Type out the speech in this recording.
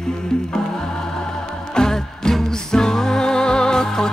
À 12 ans, quand